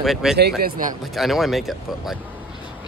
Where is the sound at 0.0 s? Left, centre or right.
Centre.